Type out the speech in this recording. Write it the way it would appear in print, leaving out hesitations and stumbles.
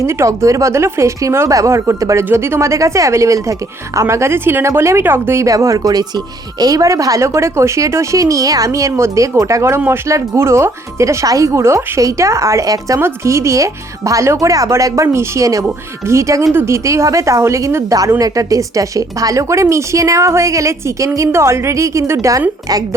কিন্তু টক দইয়ের বদলে ফ্রেশ ক্রিমেরও ব্যবহার করতে পারো, যদি তোমাদের কাছে অ্যাভেলেবেল থাকে। আমার কাছে ছিল না বলে আমি টক দই ব্যবহার করেছি। এইবারে ভালো করে কষিয়ে টষিয়ে নিয়ে আমি এর মধ্যে গোটা গরম মশলার গুঁড়ো, যেটা শাহি গুঁড়ো, সেইটা আর 1 চামচ ঘি দিয়ে ভালো করে আবার একবার মিশিয়ে নেব। ঘিটা কিন্তু দিতেই হবে, তাহলে কিন্তু দারুণ একটা টেস্ট আসে। ভালো করে মিশিয়ে নেওয়া হয়ে গেলে চিকেন কিন্তু অলরেডি কিন্তু ডান, একদম।